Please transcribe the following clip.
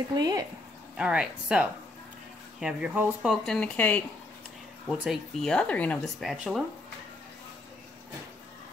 Basically it. All right, so you have your holes poked in the cake. We'll take the other end of the spatula.